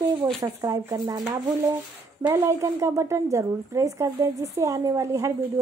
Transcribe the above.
वो सब्सक्राइब करना ना भूलें। बेल आइकन का बटन ज़रूर प्रेस कर दें, जिससे आने वाली हर वीडियो।